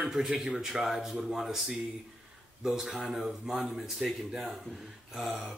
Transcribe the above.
Particular tribes would want to see those kind of monuments taken down.